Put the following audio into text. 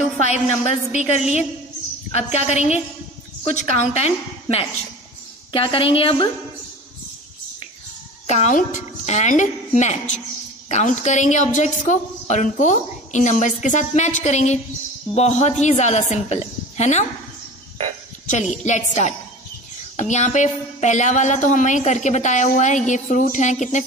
To 5 numbers भी कर लिए। अब क्या करेंगे? कुछ count and match. क्या करेंगे अब? Count and match. Count करेंगे ऑब्जेक्ट्स को और उनको इन नंबर्स के साथ मैच करेंगे। बहुत ही ज्यादा सिंपल है, है ना? चलिए let's start. अब यहाँ पे पहला वाला तो हमें करके बताया हुआ है, ये फ्रूट है, कितने?